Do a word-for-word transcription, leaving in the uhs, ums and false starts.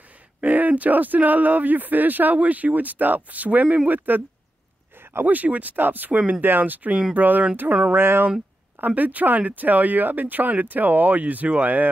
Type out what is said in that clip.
Man, Justin, I love you, fish. I wish you would stop swimming with the... I wish you would stop swimming downstream, brother, and turn around. I've been trying to tell you. I've been trying to tell all you who I am.